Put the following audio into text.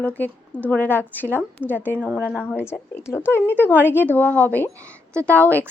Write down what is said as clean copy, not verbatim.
ধরে রাখছিলাম যাতে নোংরা না হয়ে যায়। এগুলো তো এমনিতে ঘরে গিয়ে ধোয়া হবেই, তো তাও।